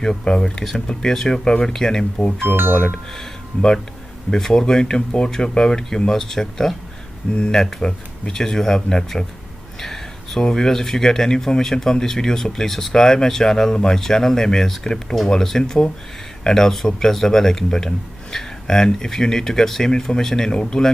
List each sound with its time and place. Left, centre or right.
0.0 s speech: centre
2.5 s speech: right
3.5 s speech: left
4.3 s speech: centre
9.8 s a sound: centre
10.4 s speech: centre